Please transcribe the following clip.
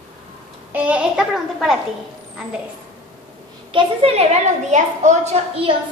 Esta pregunta es para ti, Andrés. ¿Qué se celebra los días 8 y 11